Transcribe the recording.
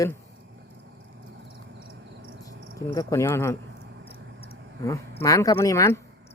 กินกับข้าวเหนียวฮ้อนๆ เอาหมานครับวันนี้หมาน